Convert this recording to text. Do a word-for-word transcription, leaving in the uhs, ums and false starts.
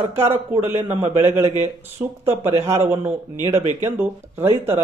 ಸರ್ಕಾರ ಕೂಡಲೇ ನಮ್ಮ ಬೆಳೆಗಳಿಗೆ ಸೂಕ್ತ ಪರಿಹಾರವನ್ನು ನೀಡಬೇಕೆಂದು ರೈತರ.